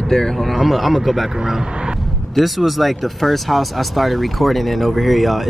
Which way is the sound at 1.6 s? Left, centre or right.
Right.